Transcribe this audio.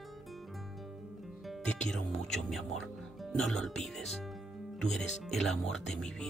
Te quiero mucho, mi amor. No lo olvides. Tú eres el amor de mi vida.